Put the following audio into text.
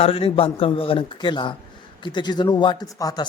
सार्वजनिक बांधकाम विभागानं केला की त्याची जणू वाटच पाहत.